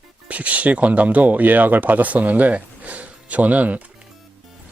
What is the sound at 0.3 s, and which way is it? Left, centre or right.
Speech, right.